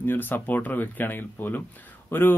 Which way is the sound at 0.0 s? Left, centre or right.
Left.